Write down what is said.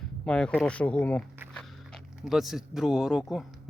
Має хорошу гуму 22-го року.